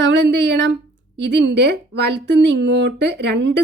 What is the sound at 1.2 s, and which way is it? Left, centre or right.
A woman's voice, right.